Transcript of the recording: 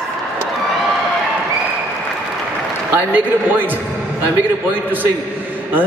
I make it a point. I make it a point to sing.